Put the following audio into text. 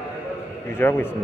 유지하고 있습니다.